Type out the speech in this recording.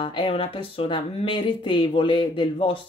È una persona meritevole del vostro